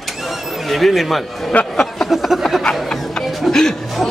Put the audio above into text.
Ni bien ni mal.